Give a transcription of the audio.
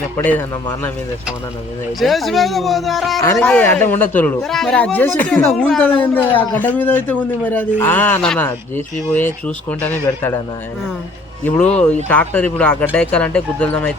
పడేదన్న మా అన్న మీద, సోనన్న మీద అయితే. ఆయనకి అడ్డం ఉండదు తొలుడు. మరి ఆ జేసీ కింద ఊలుతుంది ఏంది? ఆ గడ్డ మీద అయితే ఉంది మరి అది. నాన్న జేసీబీ పోయి చూసుకుంటానే పెడతాడన్న ఆయన. ఇప్పుడు ఈ ట్రాక్టర్ ఇప్పుడు ఆ గడ్డ ఎక్కాలంటే గుద్దలదం.